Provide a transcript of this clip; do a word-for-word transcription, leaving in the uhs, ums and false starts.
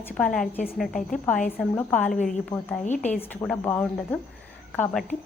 పచ్చి పాలు యాడ్ చేసినట్టయితే పాయసంలో పాలు విరిగిపోతాయి, టేస్ట్ కూడా బాగుండదు. కాబట్టి.